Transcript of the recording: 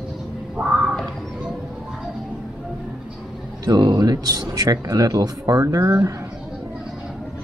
So let's check a little further.